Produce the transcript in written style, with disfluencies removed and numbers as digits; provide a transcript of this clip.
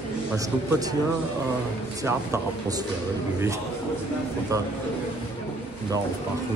Man schnuppert hier Theateratmosphäre irgendwie von der Aufmachung.